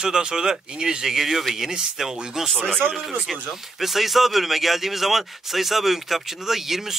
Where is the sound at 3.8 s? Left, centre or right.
Centre.